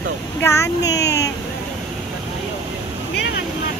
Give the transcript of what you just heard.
Gani. Hindi naman.